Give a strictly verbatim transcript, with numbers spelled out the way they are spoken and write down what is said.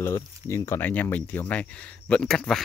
Lớn, nhưng còn anh em mình thì hôm nay vẫn cắt vải.